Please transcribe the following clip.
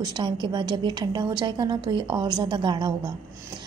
कुछ टाइम के बाद जब ये ठंडा हो जाएगा ना तो ये और ज़्यादा गाढ़ा होगा।